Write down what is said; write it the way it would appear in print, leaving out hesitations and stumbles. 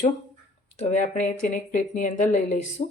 તો હવે આપણે તેને એક પ્લેટની અંદર લઈ લઈશું.